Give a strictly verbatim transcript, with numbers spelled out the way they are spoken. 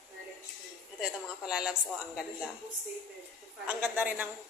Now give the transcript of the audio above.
Ito, ito mga palalabs. Oh, ang ganda. Ang ganda rin ng